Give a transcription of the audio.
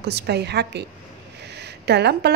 Agus Baihaqi. Dalam